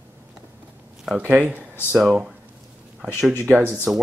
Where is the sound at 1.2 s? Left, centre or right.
Centre.